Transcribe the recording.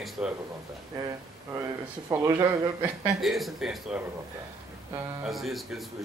História para contar. É, você falou já. Esse tem história para contar. Ah. Às vezes que eles fugiam.